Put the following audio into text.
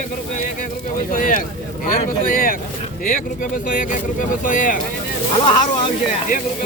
એક રૂપિયા 1, 1 રૂપિયા 201, 1 201, 1 રૂપિયા 201, 1 રૂપિયા 201. હાલો, હારું આવશે. 1 રૂપિયા.